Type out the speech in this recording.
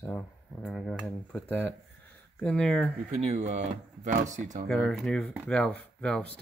So we're going to go ahead and put that in there. We put new valve seats on there. Got our new valve.